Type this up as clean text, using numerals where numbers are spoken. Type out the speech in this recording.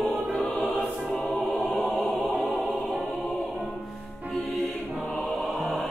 歌颂。